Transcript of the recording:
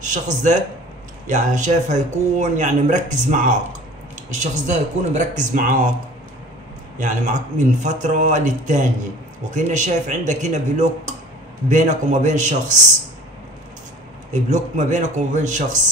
الشخص ده يعني شايف هيكون يعني مركز معاك، الشخص ده هيكون مركز معاك يعني معاك من فترة للتانية، وكأنه شايف عندك هنا block بينك وما بين شخص، block ما بينك وما بين شخص.